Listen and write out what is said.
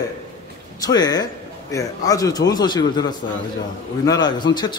초에 예, 아주 좋은 소식을 들었어요. 그죠? 우리나라 여성 최초.